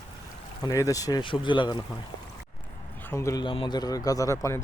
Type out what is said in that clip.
মানে এই দেশে সবজি লাগানো হয়। আলহামদুলিল্লাহ আমাদের গাজারে পানি।